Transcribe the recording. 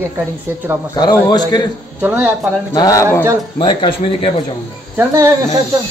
Cutting save चलो। करो होश करित। चलो यार, पार्लर में चल यार, चल। मैं कश्मीरी क्या बचाऊंगा? चल ना यार, मेरे साथ चल।